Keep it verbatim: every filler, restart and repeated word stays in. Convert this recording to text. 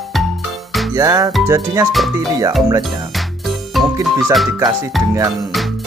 Ya, jadinya seperti ini ya omeletnya. Mungkin bisa dikasih dengan.